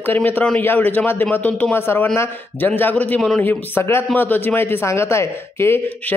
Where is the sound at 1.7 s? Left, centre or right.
Left.